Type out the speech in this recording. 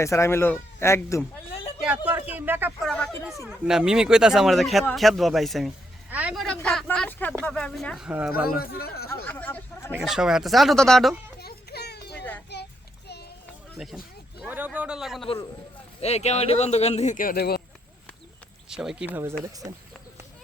Sir আমি হলো একদম। তোর কি মেকআপ করা বাকি রইছিল? না, মিমি কইতাছে আমার যে খেত খেত বাবা আইছে আমি। মানুষ খাত পাবে আমি না। হ্যাঁ, ভালো। দেখেন সবাই হাঁটতেছে। আটো দাদা আটো। দেখেন। এই ক্যামেরাটি বন্ধ করেন, ক্যামেরাটি বন্ধ। সবাই কিভাবে যায় দেখছেন?